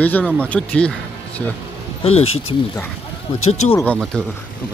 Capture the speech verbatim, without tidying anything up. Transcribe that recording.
예전에 저 뒤에 저 헬리오시티입니다. 뭐 저쪽으로 가면 더.